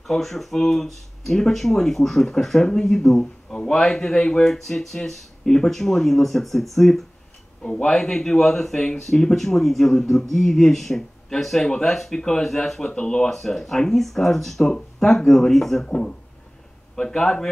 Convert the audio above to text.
Kosher foods, Или почему они кушают кошерную еду, or why do they wear tzitzis, или почему они носят цицит, or why they do other things. Или почему они делают другие вещи. They say, "Well, that's because that's what the law says." Они скажут, что так говорит закон. But God